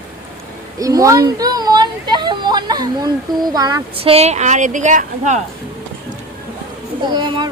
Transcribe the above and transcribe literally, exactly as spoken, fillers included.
এই মন্টু মন্টু মনা। মন্টু বানাচ্ছে। আর এদিকে ধর, এদিকে আমার।